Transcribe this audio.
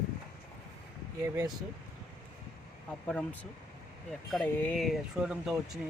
ABS, అప్పరమ్స్ ఎక్కడ ఏ షోరూమ్తో వచ్చినాయి.